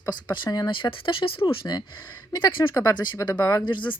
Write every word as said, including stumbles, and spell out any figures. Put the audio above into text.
Sposób patrzenia na świat też jest różny. Mi ta książka bardzo się podobała, gdyż